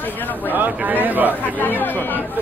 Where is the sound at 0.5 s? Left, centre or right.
Right.